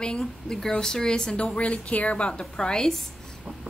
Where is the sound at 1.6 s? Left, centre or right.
Left; by 2.9 s centre.